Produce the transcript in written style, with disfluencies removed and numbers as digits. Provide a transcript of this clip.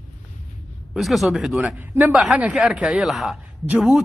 Way iska soo bixi doonaa. Nin baa xaggan ka arkaya lahaa Jabuuti.